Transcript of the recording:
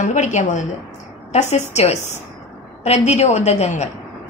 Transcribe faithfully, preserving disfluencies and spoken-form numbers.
നമ്മൾ പഠിക്കാൻ പോകുന്നത്. റെസിസ്റ്റേഴ്സ്, പ്രതിരോധകങ്ങൾ.